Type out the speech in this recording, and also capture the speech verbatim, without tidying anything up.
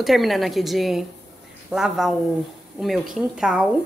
Tô terminando aqui de lavar o, o meu quintal.